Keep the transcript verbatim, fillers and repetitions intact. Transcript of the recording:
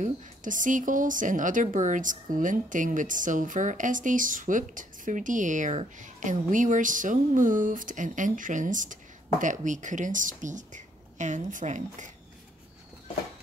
The seagulls and other birds glinting with silver as they swooped through the air, and we were so moved and entranced that we couldn't speak. Anne Frank.